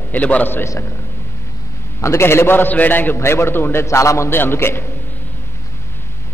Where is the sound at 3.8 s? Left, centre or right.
Left.